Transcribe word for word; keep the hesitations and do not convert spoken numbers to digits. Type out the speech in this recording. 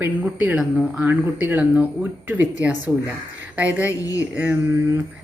പെൺകുട്ടികളെന്നോ ആൺകുട്ടികളെന്നോ ഒരു വ്യത്യാസവുമില്ല. അതായത് ഈ.